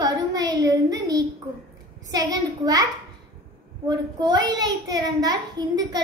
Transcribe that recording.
வறுமையிலிருந்து நீக்கும். Second quad, ஒரு கோயிலை திறந்தால் இந்துக்கள்.